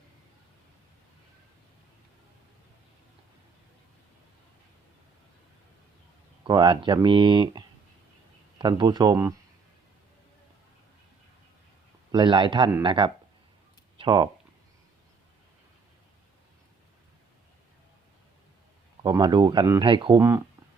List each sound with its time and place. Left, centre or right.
6.4 s speech: centre
12.1 s speech: right
19.0 s speech: centre